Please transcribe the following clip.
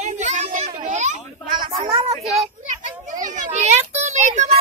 তুমি।